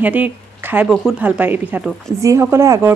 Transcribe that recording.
সিহঁতি খাই বহুত ভাল পায় এই পিঠাটো। যিসকলে আগৰ